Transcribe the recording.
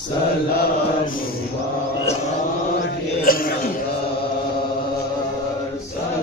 सलाम।